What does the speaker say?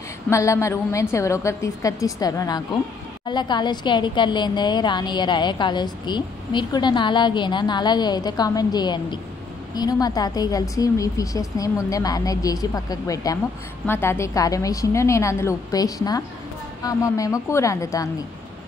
మళ్ళీ మా రూమ్మేట్స్ ఎవరో ఒకరు తీసుకొచ్చిస్తారు నాకు. మళ్ళీ కాలేజ్కి ఐడి కార్డు లేదే రానియరాయే కాలేజ్కి. మీరు కూడా నాలాగేనా? నాలాగే అయితే కామెంట్ చేయండి. నేను మా తాతయ్య కలిసి ఈ ఫిషెస్ని ముందే మ్యారినేట్ చేసి పక్కకు పెట్టాము. మా తాతయ్య కారం వేసిండు, నేను అందులో ఉప్పు వేసిన, మా అమ్మమ్మ ఏమో కూర వండుతుంది.